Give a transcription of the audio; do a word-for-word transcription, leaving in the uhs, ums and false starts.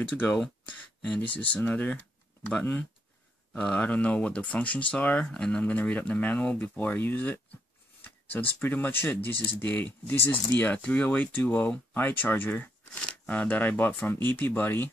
Good to go. And this is another button. Uh, I don't know what the functions are, and I'm gonna read up the manual before I use it. So that's pretty much it. This is the this is the uh, three oh eight two oh iCharger uh, that I bought from E P Buddy.